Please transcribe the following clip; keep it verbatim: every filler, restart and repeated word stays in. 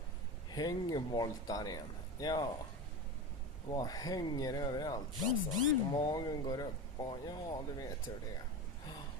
Hängvoltaren. Ja. Vad hänger överallt alltså. Och magen går upp och ja, du vet hur det är.